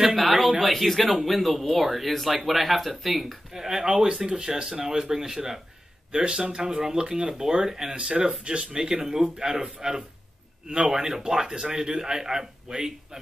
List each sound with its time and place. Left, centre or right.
0.1 s a sound: centre
0.6 s speech: centre
3.5 s speech: centre
6.1 s speech: right
8.2 s speech: right
9.0 s speech: centre